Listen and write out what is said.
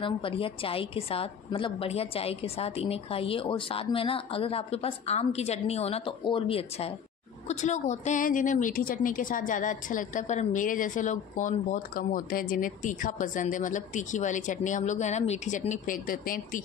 बढ़िया चाय के साथ, मतलब बढ़िया चाय के साथ इन्हें खाइए। और साथ में ना अगर आपके पास आम की चटनी हो ना तो और भी अच्छा है। कुछ लोग होते हैं जिन्हें मीठी चटनी के साथ ज़्यादा अच्छा लगता है, पर मेरे जैसे लोग कौन बहुत कम होते हैं जिन्हें तीखा पसंद है, मतलब तीखी वाली चटनी। हम लोग है ना मीठी चटनी फेंक देते हैं, तीखी।